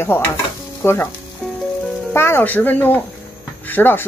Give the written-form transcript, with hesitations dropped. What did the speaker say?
以后啊，搁上8到10分钟，10到